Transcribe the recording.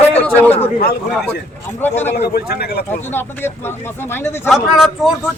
আমরা কেন বলছেন না? তার জন্য আপনাদেরকে মাসে মাইনে দিচ্ছি। আপনারা চোর।